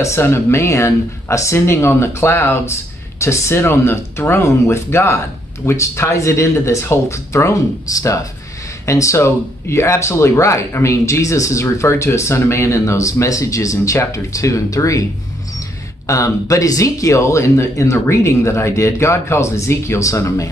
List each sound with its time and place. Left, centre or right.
0.0 s speech: left
16.1 s speech: left